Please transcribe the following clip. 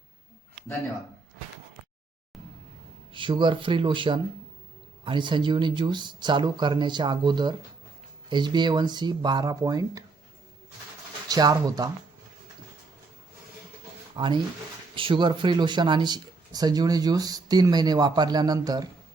धन्यवाद. Sugar free lotion आणि संजीवनी juice चालू करण्याच्या अगोदर HbA1c 12.4 होता आणि sugar free lotion आणि संजीवनी ज्यूस 3 महिने वापरल्यानंतर.